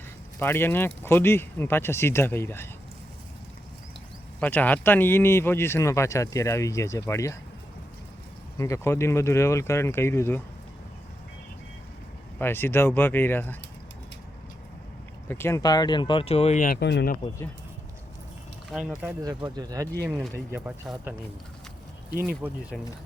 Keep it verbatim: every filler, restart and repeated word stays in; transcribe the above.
પાડિયાને ખોદી અને પાછા સીધા કર્યા છે. પાછા હતા ને એની પોઝિશનમાં પાછા અત્યારે આવી ગયા છે પાડિયા. કેમ કે ખોદીને બધું લેવલ કરીને કર્યું હતું, પાછા સીધા ઊભા કર્યા હતા. તો ક્યાં પાડિયાને પરચો હોય અહીંયા કોઈનું ન પહોંચે. કાંઈનો કાયદેસર પરચો છે. હજી એમને થઈ ગયા પાછા હતા ને એની પોઝિશનમાં.